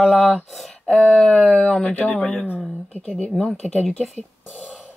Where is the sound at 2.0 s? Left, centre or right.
Left.